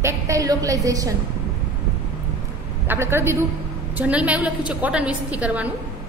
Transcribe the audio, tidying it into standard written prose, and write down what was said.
Tactile લોકલાઇઝેશન આપણે કરી દીધું. જર્નલમાં એવું લખ્યું છે કોટન વિસ્પથી કરવાનું.